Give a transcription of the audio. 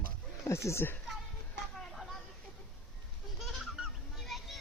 আচ্ছা।